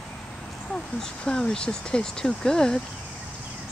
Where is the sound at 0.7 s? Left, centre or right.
Centre.